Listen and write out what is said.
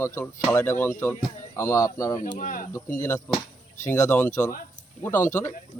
অঞ্চল, সালাইডাঙ্গা অঞ্চল, আমার আপনার দক্ষিণ দিনাজপুর সিঙ্গাদা অঞ্চল, গোটা অঞ্চলে।